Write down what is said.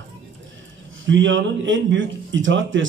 Dünyanın en büyük itaat.